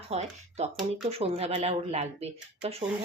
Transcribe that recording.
হয় তখনই তো সন্ধ্যাবেলা ওর লাগবে। তো সন্ধ্যা।